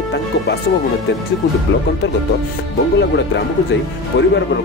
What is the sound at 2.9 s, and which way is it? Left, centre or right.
Speech, left.